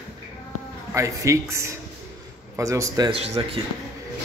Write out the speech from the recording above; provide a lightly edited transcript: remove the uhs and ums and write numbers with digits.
iFix. Fazer os testes aqui.